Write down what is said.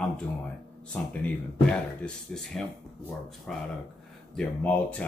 I'm doing something even better. This HempWorx product, their